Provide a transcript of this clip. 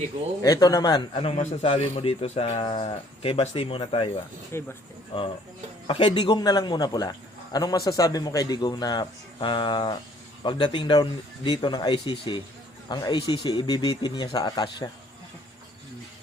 Ito naman, anong masasabi mo dito sa kay Basti muna tayo ah. Kay Baste. Oh. Ah, kay Digong na lang muna pala. Anong masasabi mo kay Digong na pagdating daw dito ng ICC, ang ICC ibibitin niya sa Acacia?